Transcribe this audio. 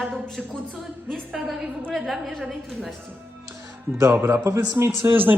Przy kucu nie stanowi w ogóle dla mnie żadnej trudności. Dobra, powiedz mi, co jest